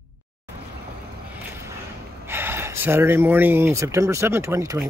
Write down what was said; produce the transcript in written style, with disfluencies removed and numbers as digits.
Saturday morning, September 7, 2020.